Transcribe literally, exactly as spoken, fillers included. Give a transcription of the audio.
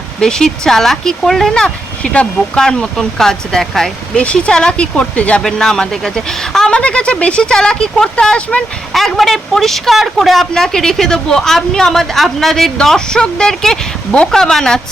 বেশি চালাকি করলে না সেটা বোকার মতন কাজ দেখায়। বেশি চালাকি করতে যাবেন না আমাদের কাছে। আমাদের কাছে বেশি চালাকি করতে আসবেন, একবারে পরিষ্কার করে আপনাকে রেখে দেবো। আপনি আমাদের আপনাদের দর্শকদেরকে বোকা বানাচ্ছেন।